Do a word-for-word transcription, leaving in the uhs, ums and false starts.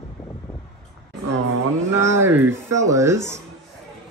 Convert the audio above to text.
Oh no, fellas.